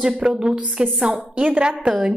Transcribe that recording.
De produtos que são hidratantes.